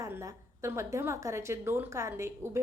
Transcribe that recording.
कांदा, तर मध्यम आकाराचे 2 कांदे उभे.